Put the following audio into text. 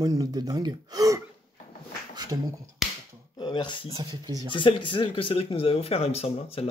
Une note de dingue. Je suis tellement content pour toi. Oh, merci. Ça fait plaisir. C'est celle que Cédric nous avait offert, hein, il me semble, hein, celle-là.